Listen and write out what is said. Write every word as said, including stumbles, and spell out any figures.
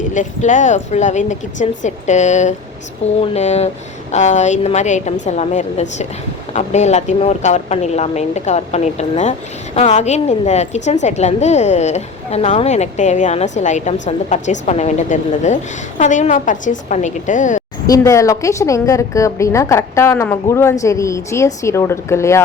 லெஃப்டில் ஃபுல்லாகவே இந்த kitchen set, spoon, இந்த மாதிரி ஐட்டம்ஸ் எல்லாமே இருந்துச்சு. அப்படியே எல்லாத்தையுமே ஒரு கவர் பண்ணிடலாமேன்ட்டு கவர் பண்ணிகிட்டு இருந்தேன். அகெயின் இந்த கிச்சன் செட்லேருந்து நானும் எனக்கு தேவையான சில ஐட்டம்ஸ் வந்து பர்ச்சேஸ் பண்ண வேண்டியது இருந்தது. அதையும் நான் பர்ச்சேஸ் பண்ணிக்கிட்டு, இந்த லொக்கேஷன் எங்கே இருக்குது அப்படின்னா, கரெக்டாக நம்ம கூடுவாஞ்சேரி ஜிஎஸ்டி ரோடு இருக்குது இல்லையா?